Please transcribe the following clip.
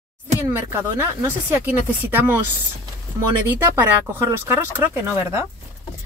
Estoy en Mercadona. No sé si aquí necesitamos monedita para coger los carros. Creo que no, ¿verdad?